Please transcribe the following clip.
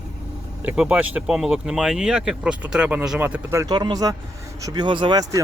Як ви бачите, помилок немає ніяких, просто треба нажимати педаль тормоза, щоб його завести.